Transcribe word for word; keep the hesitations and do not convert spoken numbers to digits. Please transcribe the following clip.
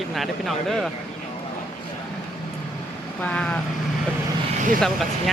ลิปหน้าเด้อพี่น้องเด้อ ว่า นี่สาวกับสิ